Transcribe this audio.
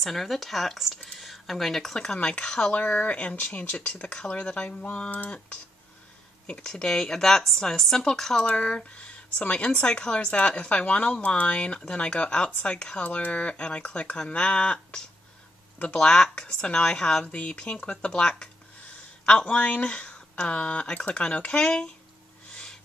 Center of the text. I'm going to click on my color and change it to the color that I want. I think today that's a simple color. So my inside color is that. If I want a line, then I go outside color and I click on that, the black. So now I have the pink with the black outline. I click on OK.